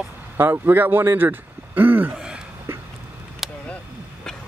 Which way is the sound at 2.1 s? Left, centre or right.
Centre.